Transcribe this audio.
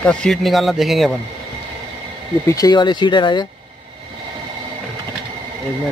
का सीट निकालना देखेंगे अपन। ये पीछे ही वाली सीट है ना ये, एक मिनट।